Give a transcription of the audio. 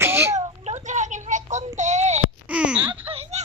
업로드 하긴 할 건데. 응.